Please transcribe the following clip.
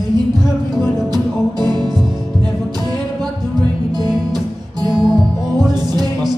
Playing Kirby were the good old days. Never cared about the rainy days. They were all the same.